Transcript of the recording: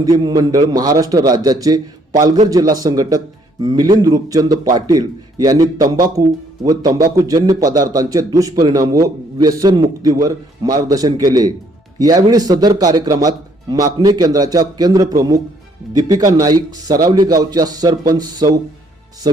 मंडळ महाराष्ट्र राज्याचे पालघर जिल्हा संघटक मिलिंद रूपचंद पाटील यांनी तंबाखू व तंबाखूजन्य पदार्थांचे दुष्परिणाम व व्यसनमुक्तीवर मार्गदर्शन केले. यावेळी सदर कार्यक्रमात माकणे केंद्राच्या केंद्रप्रमुख दीपिका नाईक, सरावली गावच्या सरपंच सौ.